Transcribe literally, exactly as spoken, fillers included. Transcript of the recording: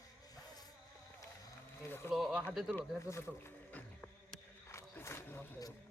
এই যে তোলো, ও হাতে তোলো, হাতে তোলো।